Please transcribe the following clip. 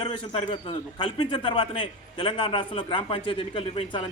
Reservation కల్పించిన తర్వాతనే తెలంగాణ రాష్ట్రంలో గ్రామ పంచాయతీ ఎన్నికలు నిర్వహించాలని.